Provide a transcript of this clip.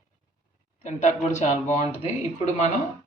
తింటాక కూడా చాలా బాగుంటుంది. ఇప్పుడు మనం